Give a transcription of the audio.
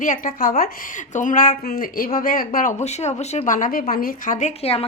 একটা খাবার। তোমরা এইভাবে একবার অবশ্যই অবশ্যই বানাবে, বানিয়ে খাবে, খেয়ে আমাকে।